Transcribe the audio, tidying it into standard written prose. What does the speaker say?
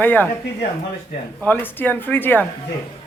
ভাইয়া? Friesian, Holstein. Holstein Friesian. জি।